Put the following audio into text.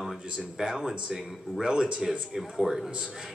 Challenges in balancing relative importance.